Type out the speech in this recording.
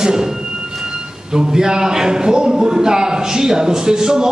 Dobbiamo comportarci allo stesso modo.